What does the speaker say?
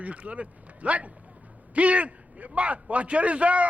Çocukları. Lan gidin bahçenize.